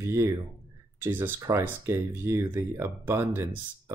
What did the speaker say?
You, Jesus Christ gave you the abundance.